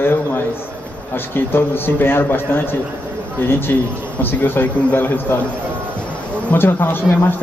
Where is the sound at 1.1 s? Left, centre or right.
Left.